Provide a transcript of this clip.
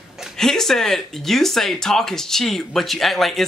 He said, you say talk is cheap, but you act like it's